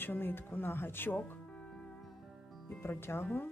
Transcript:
Нитку на гачок і протягую.